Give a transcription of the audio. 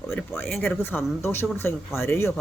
അവർ ഭയങ്കര സന്തോഷം കൊണ്ട് കരയോ.